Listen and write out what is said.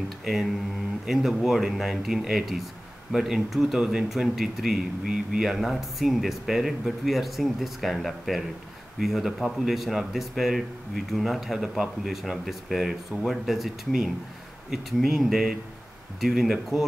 In the world in 1980s, but in 2023 we are not seeing this parrot, but we are seeing this kind of parrot. We have the population of this parrot, we do not have the population of this parrot. So what does it mean? It means that during the course